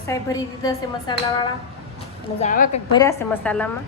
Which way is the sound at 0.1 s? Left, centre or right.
Centre.